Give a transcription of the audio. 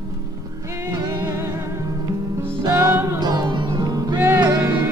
In some lonesome grave.